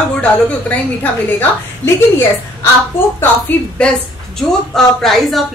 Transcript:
गुड़ डालोगे उतना ही मीठा मिलेगा। लेकिन यस, आपको काफी बेस्ट जो प्राइस आप